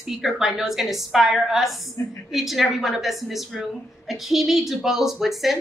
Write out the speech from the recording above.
Speaker who I know is going to inspire us, each and every one of us in this room, Akemi DuBose-Woodson.